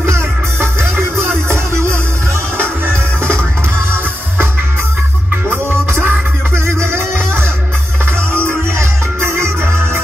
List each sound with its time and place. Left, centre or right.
0.0 s music: right
5.5 s music: right
8.5 s music: right